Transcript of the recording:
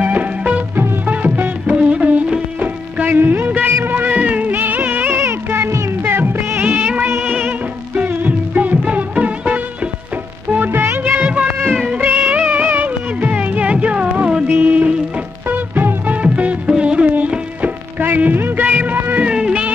கண்கள் முன்னே கனிந்த பிரேமை புதையல் ஒன்றே இதய ஜோதி. கண்கள் முன்னே.